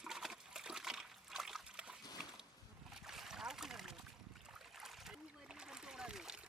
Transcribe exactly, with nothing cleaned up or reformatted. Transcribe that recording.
பூ பறிக்க கூடாது.